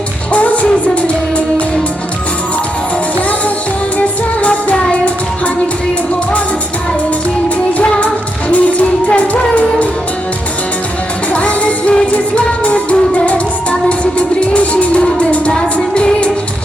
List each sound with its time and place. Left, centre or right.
0.3 s music: left
3.2 s music: left
7.7 s music: left
11.3 s music: left